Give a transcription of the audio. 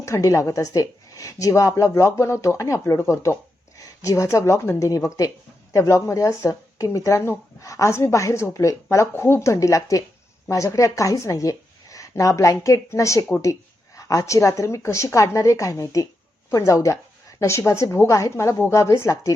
थंडी लागत असते. जीवा आपला व्लॉग बनवतो आणि अपलोड करतो. जीवाचा व्लॉग नंदिनी बघते. त्या व्लॉगमध्ये असतं की मित्रांनो, आज मी बाहेर झोपलोय, मला खूप थंडी लागते, माझ्याकडे काहीच नाहीये, ना ब्लँकेट ना शेकोटी. आजची रात्र मी कशी काढणार आहे काय माहिती, पण जाऊ द्या, नशिबाचे भोग आहेत, मला भोगावेच लागतील.